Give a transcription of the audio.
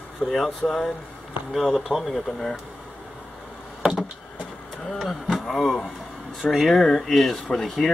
For the outside, got all the plumbing up in there. Oh, this right here is for the heater.